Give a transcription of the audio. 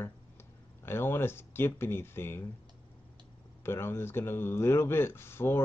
I don't want to skip anything, but I'm just gonna a little bit forward.